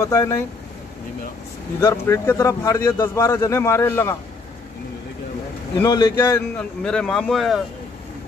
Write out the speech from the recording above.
बताया नहीं। इधर पेट के तरफ फाड़ दिए, 10-12 जने मारे लगा। इन्हों लेके आए, मेरे मामू है।